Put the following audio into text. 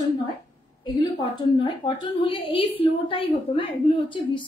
নয়, এগুলো কটন নয়। কটন হলে এই ফ্লোটাই হতো না। এগুলো হচ্ছে।